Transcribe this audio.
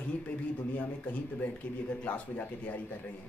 कहीं पे भी दुनिया में कहीं पे बैठ के भी अगर क्लास में जाके तैयारी कर रहे हैं।